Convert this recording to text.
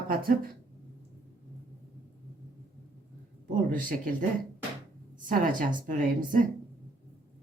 Kapatıp bol bir şekilde saracağız böreğimizi.